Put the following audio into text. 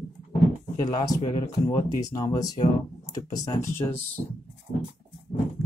Okay, last we are going to convert these numbers here to percentages.